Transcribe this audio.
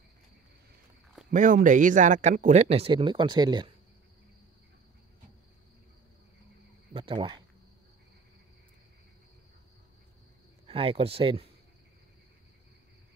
Mấy hôm để ý ra nó cắn cụt hết này, sên mấy con sên liền. Bắt ra ngoài. Hai con sên.